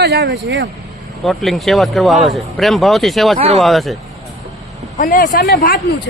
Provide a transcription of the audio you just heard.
જ આવે છે એમ. ટોટલિંગ સેવા જ કરવા આવે છે, પ્રેમ ભાવથી સેવા જ કરવા આવે છે. અને સામે ભાતનું છે.